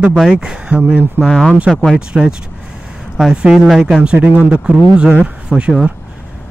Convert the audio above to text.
The bike, I mean, my arms are quite stretched. I feel like I'm sitting on the cruiser for sure.